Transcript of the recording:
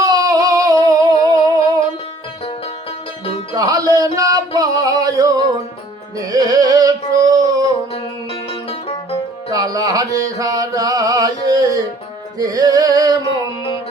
লুকালে না পায়ন নেটন, কালারে হারায়ে যেমন।